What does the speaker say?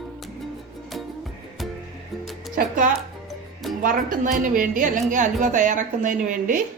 ചക്ക വറട്ടുന്നതിന് വേണ്ടി അല്ലെങ്കിൽ അലുവ തയ്യാറാക്കുന്നതിന് വേണ്ടി.